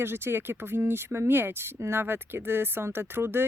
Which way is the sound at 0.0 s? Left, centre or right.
Right.